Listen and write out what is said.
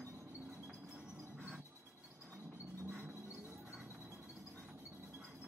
(no speech)